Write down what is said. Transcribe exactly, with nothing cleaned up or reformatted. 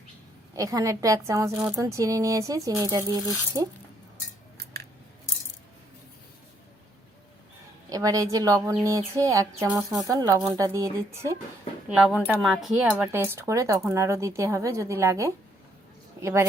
এখানে একটু এক চামচের মতন চিনি নিয়েছি, চিনিটা দিয়ে দিচ্ছি। এবার এই যে লবণ নিয়েছি এক চামচ মতন, লবণটা দিয়ে দিচ্ছি। লবণটা মাখিয়ে আবার টেস্ট করে তখন আরও দিতে হবে যদি লাগে। এবারে।